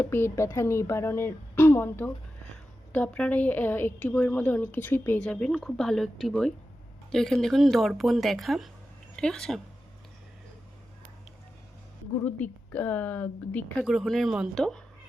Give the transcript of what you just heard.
পেট ব্যথা নিবারণের মন্ত্র। তো আপনারা একটি বইয়ের মধ্যে অনেক কিছুই পেয়ে যাবেন, খুব ভালো একটি বই। তো এখানে দেখুন দর্পণ দেখা, ঠিক আছে, গুরু দীক্ষা গ্রহণের মন্ত্র।